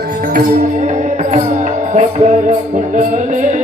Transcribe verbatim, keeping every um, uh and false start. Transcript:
मकर कुंडले.